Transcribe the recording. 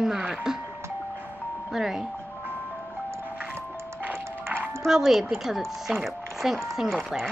Not. Literally. Probably because it's single player.